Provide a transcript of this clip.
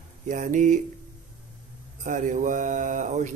یعنی ئارێ و ئەوەش.